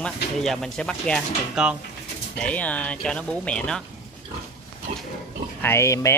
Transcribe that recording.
Bây giờ mình sẽ bắt ra từng con để cho nó bú mẹ nó. Hay em bé.